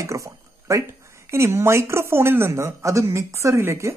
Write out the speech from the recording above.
Microphone, right? ഇനി മൈക്രോഫോണിൽ നിന്ന് അത് മിക്സറിലേക്ക്